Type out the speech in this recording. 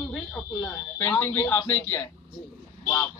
भी अपना है। पेंटिंग भी आपने ही किया है? जी। वाह।